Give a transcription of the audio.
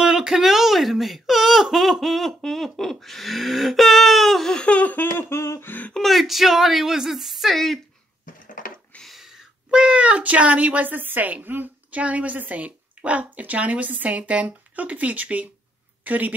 Little cannoli to me. Oh, my Johnny was a saint. Well, Johnny was a saint. Johnny was a saint. Well, if Johnny was a saint, then who could Feech be? Could he be?